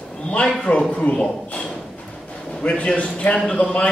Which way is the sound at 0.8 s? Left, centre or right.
Centre.